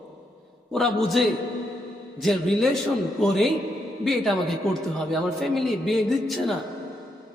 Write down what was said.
ওরা বুঝে যে রিলেশন করেই বিয়েটা আমাকে করতে হবে, আমার ফ্যামিলি বিয়ে দিচ্ছে না।